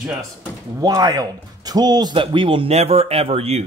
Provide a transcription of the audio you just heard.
Just wild tools that we will never ever use.